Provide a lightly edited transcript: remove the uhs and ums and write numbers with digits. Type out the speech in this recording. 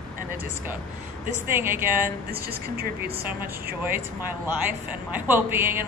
And a disco. This thing, again, this just contributes so much joy to my life and my well-being and